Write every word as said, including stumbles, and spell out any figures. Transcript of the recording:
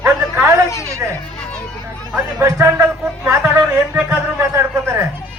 ಒಂದು ಕಾಳಜಿ ಇದೆ. ಅಲ್ಲಿ ಬಸ್ ಸ್ಟ್ಯಾಂಡ್ ಅಲ್ಲಿ ಕೂತ್ ಮಾತಾಡೋರು ಏನ್ ಬೇಕಾದ್ರೂ ಮಾತಾಡ್ಕೋತಾರೆ.